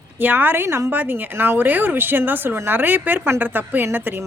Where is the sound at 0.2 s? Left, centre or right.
Right.